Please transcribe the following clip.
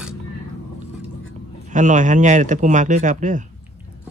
หั่นน้อยหั่นใหญ่แล้วแต่ผู้มักเด้อครับเด้อ